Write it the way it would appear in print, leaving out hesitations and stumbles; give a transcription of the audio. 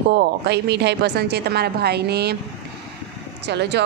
કહો, કઈ મીઠાઈ પસંદ છે તમારા ભાઈને? ચલો.